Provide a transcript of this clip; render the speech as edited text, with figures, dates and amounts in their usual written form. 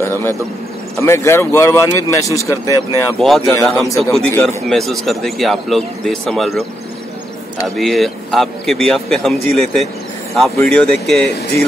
हमें गर्व गौरवान्वित महसूस करते हैं अपने आप। बहुत ज्यादा। हम तो खुद ही गर्व महसूस करते हैं कि आप लोग देश संभाल रहे हो। अभी आपके बिहाफ पे हम जी लेते, आप वीडियो देख के जी।